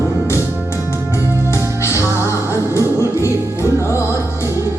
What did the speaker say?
하늘이 무너지고.